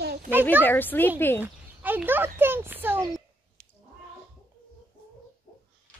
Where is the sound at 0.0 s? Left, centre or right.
Right.